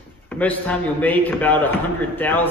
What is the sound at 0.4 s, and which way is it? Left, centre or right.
A man's voice, centre.